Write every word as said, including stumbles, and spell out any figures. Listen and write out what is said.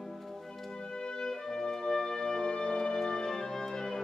(no speech)